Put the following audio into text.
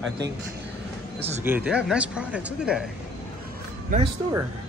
I think this is good. They have nice products. Look at that. Nice store.